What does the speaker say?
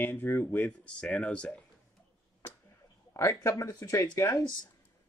Andrew with San Jose. All right, couple minutes for trades, guys.